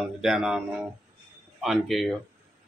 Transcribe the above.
డెనాను, ఆన్కేయో.